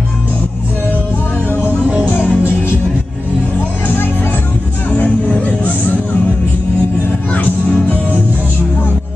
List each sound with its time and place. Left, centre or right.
2.0 s music: left
7.3 s music: left